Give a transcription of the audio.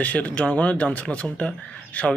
দেশের জনগণের যান চলাচলটা স্বাভাবিক।